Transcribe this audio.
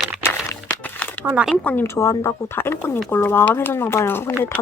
아, 나 앵꼬님 좋아한다고 다 앵꼬님 걸로 마감해줬나봐요. 근데 다